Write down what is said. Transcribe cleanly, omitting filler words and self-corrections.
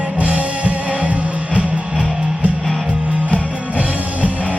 (no speech)